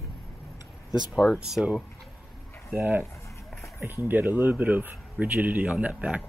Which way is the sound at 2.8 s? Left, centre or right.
Right.